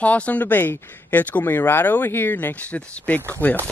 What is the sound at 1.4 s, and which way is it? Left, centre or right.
Speech, left.